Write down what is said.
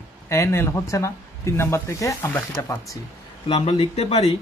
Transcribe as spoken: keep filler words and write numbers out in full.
N L হচ্ছে না, তিন নাম্বার থেকে আমরা সেটা পাচ্ছি। তাহলে আমরা লিখতে পারি।